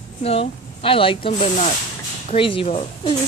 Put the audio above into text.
No, I like them, but not crazy about.